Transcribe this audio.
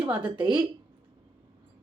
ஆசீர்வாதத்தை.